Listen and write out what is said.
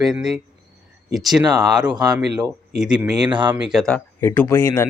పోయింది? ఇచ్చిన 6 హామీల్లో ఇది మెయిన్ హామీ కదా, ఎటు పోయిందని.